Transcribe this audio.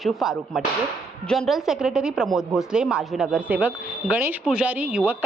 फारुख मटके, general secretary Pramod Bhosale, माजी नगरसेवक गणेश पुजारी, युवक.